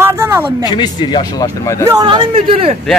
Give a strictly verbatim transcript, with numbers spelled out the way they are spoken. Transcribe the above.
Hardan alım mən? Kim istəyir Yaşıllaşdırma İdarəsində? Yox, oranın müdürü.